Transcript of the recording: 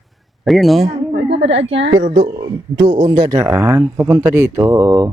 Ayun oh. Ikaw ba daan dyan? Pero doon dadaan, papunta dito oh.